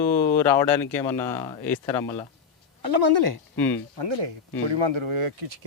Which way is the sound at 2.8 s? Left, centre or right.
Right.